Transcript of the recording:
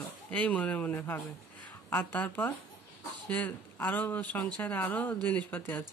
এই মনে মনে ভাবে। আর তারপর সে আরও সংসারে আরও জিনিসপাতি আছে।